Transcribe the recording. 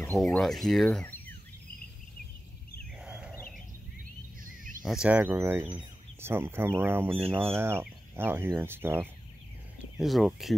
Hole right here. That's aggravating. Something come around when you're not out here and stuff. These little cute.